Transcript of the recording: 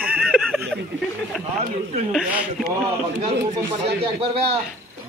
బంగారు రూపం పడితే అక్బర్.